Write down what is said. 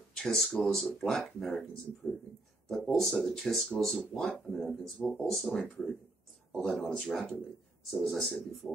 Test scores of black Americans improving, but also the test scores of white Americans were also improving, although not as rapidly. So as I said before,